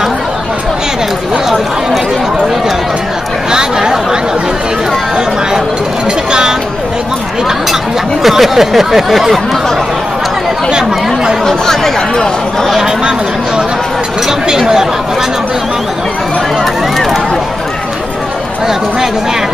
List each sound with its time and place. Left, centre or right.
3.5 s chatter: centre
8.2 s a sound: centre
10.7 s speech: centre
11.4 s speech: centre
14.5 s speech: centre